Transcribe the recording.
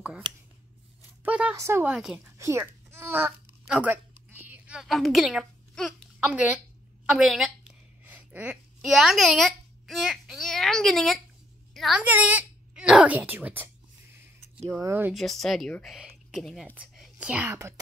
Okay. But also I can. Here. Okay. I'm getting it. I'm getting it. I'm getting it. Yeah, I'm getting it. Yeah, I'm getting it. I'm getting it. No, I can't do it. You already just said you're getting it. Yeah, but